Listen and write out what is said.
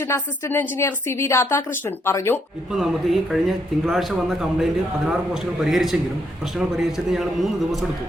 Assistant engineer CV Radhakrishnan പറഞ്ഞു. ഇപ്പോൾ നമുക്ക് ഈ കഴിഞ്ഞ തിങ്കളാഴ്ച വന്ന കംപ്ലൈന്റ് 16 പോസ്റ്റുകൾ പരിഹരിച്ചെങ്കിലും പ്രശ്നങ്ങൾ പരിഹരിച്ചത് ഞങ്ങൾ 3 ദിവസം എടുത്തു.